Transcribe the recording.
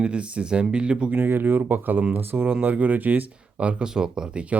Dizisi Zembilli bugüne geliyor. Bakalım nasıl oranlar göreceğiz. Arka sokaklarda 2.